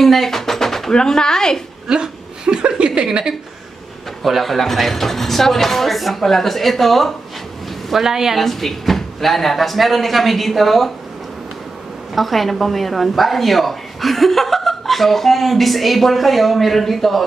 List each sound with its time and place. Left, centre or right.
0.0 s a sound: centre
0.9 s speech: centre
1.9 s a woman's voice: centre
4.2 s a woman's voice: centre
7.9 s a woman's voice: centre
8.4 s a woman's voice: centre
12.2 s a woman's voice: centre